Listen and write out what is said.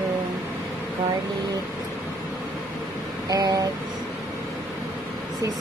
Garlic, eggs,